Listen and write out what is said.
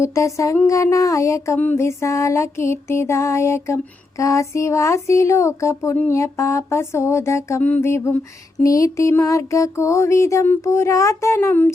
సంగనాయకం విశాలకీర్తిదాయకం కాశీవాసిలోక పుణ్య పాపశోధకం విభుం నీతి మార్గ కోవిదం పురాతనం.